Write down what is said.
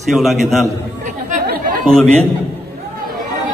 Sí, hola, ¿qué tal? ¿Todo bien?